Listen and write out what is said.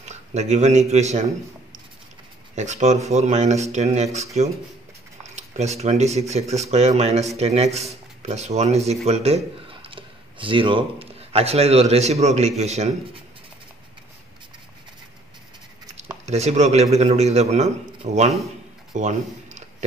The given equation x power 4 minus 10x cube plus 26x square minus 10x plus 1 is equal to 0. ஆக்சுவலாக இது ஒரு reciprocal equation. Reciprocal எப்படி கண்டுபிடிக்கிறது அப்படின்னா 1 1.